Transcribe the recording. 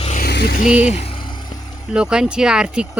इथली लोकांची आर्थिक.